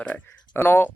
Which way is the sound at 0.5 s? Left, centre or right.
Left.